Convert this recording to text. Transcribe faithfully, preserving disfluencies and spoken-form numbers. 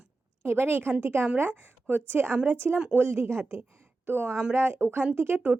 এবারে এখান থেকে আমরা হচ্ছে আমরা ছিলাম ওল্ড দীঘাতে, তো আমরা ওখান থেকে টোটো।